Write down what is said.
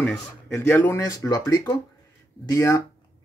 El día lunes lo aplico. Día